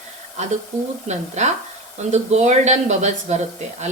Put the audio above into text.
ಅದು ಕೂತ ನಂತರ ಒಂದು ಗೋಲ್ಡನ್ ಬಬಲ್ಸ್ ಬರುತ್ತೆ.